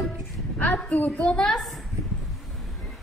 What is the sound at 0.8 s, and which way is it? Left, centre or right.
Speech, left.